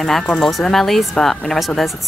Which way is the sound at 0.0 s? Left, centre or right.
Centre.